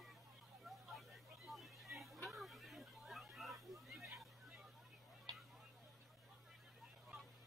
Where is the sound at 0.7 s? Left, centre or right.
Centre.